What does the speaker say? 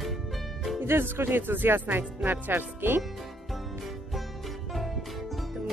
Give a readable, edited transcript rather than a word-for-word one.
I to jest skocznie to zjazd narciarski.